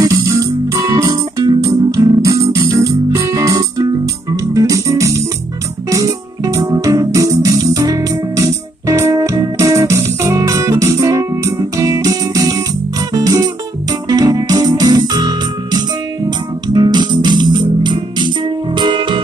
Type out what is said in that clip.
(no speech)